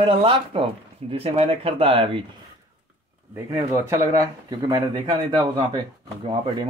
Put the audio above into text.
मेरा लैपटॉप जिसे मैंने खरीदा है अभी, देखने में तो अच्छा लग रहा है क्योंकि मैंने देखा नहीं था वहाँ पे, क्योंकि वहाँ पे डेमो।